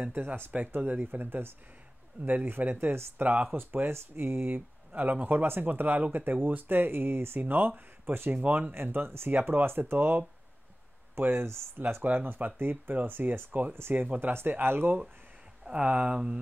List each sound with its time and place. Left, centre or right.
0.5 s speech: right
2.9 s speech: right
4.4 s speech: right
9.3 s speech: right
11.1 s speech: right
12.0 s speech: right
14.2 s speech: right
15.6 s speech: right